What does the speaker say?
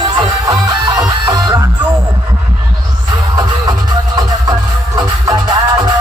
Raju.